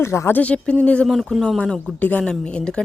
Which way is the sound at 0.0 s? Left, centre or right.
Left.